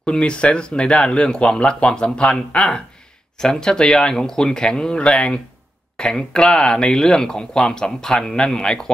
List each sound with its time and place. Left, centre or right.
0.0 s speech: centre